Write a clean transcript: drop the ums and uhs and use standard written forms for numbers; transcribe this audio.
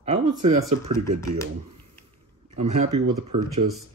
I would say that's a pretty good deal. I'm happy with the purchase.